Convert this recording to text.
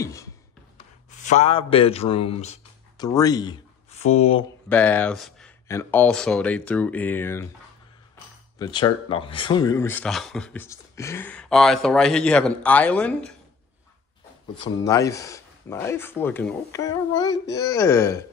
5 bedrooms, 3 full baths, and also they threw in the church. No, let me stop. All right, so right here you have an island with some nice looking. Okay, all right, yeah.